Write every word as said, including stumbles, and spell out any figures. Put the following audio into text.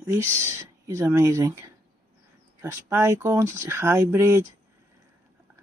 This is amazing. It has spicones, it's a hybrid.